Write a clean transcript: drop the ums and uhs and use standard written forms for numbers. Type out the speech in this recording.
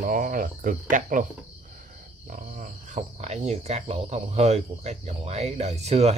Nó là cực chắc luôn, nó không phải như các lỗ thông hơi của các dòng máy đời xưa.